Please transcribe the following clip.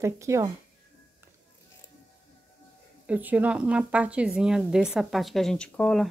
Aqui, ó. Eu tiro uma partezinha dessa parte que a gente cola.